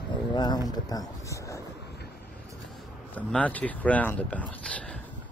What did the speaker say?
A roundabout. The magic roundabout.